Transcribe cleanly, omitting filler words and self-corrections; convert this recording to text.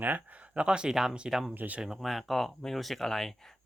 นะ แล้วก็สีดำสีดำผมเฉยๆมากๆ ก็ไม่รู้สึกอะไร